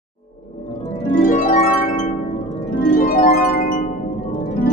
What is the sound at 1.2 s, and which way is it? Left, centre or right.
Harp, left.